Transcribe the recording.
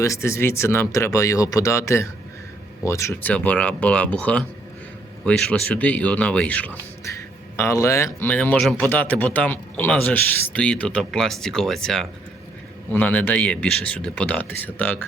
Вивести звідси, нам треба його подати. От, щоб ця балабуха вийшла сюди, і вона вийшла. Але ми не можемо подати, бо там у нас же ж стоїть ота пластикова ця, вона не дає більше сюди податися. Так?